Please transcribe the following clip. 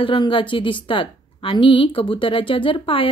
रंगाचे दिसतात आणि कबुतराच्या जर पायात.